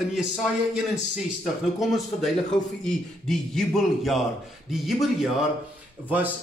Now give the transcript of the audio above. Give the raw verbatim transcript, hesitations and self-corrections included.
In Jesaja een-en-sestig, nou kom ons verduidelik gou vir u die jubeljaar. Die jubeljaar was